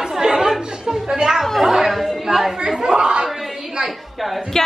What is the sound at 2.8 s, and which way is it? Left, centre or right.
Speech, right.